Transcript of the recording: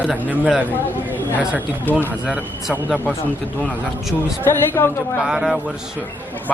धान्य मिळावे ह्यासाठी 2014पासून ते 2024 पर्यंत, म्हणजे 12 वर्ष.